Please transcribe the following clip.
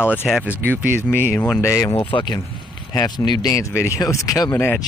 That's half as goofy as me, and one day, and we'll fucking have some new dance videos coming at you.